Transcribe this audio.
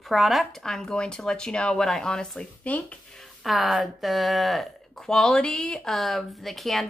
Product. I'm going to let you know what I honestly think. The quality of the Canva.